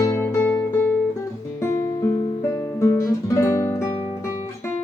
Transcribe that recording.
(no speech)